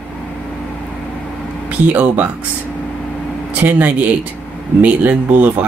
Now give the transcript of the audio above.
P.O. Box 1098, Maitland Boulevard.